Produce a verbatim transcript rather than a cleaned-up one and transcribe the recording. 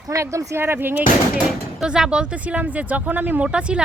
এখন একদম চেহারা ভেঙে গেছে। তো যা বলতেছিলাম যে যখন আমি মোটা ছিলাম।